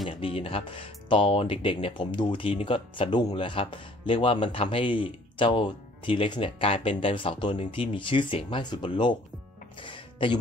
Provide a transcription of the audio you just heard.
อย่างดีนะครับ ตอนเด็กๆเนี่ยผมดูทีนี้ก็สะดุ้งเลยครับ เรียกว่ามันทำให้เจ้า T-Rex เนี่ยกลายเป็นไดโนเสาร์ตัวหนึ่งที่มีชื่อเสียงมากที่สุดบนโลก แต่อยู่